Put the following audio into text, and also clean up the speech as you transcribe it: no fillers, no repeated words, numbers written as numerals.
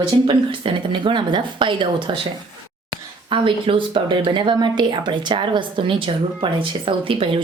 વજન પણ ઘટશે અને તમને ઘણા બધા ફાયદાઓ થશે. આ weight loss powder બનાવવા માટે આપણે ચાર વસ્તુની જરૂર પડે છે. સૌથી પહેલું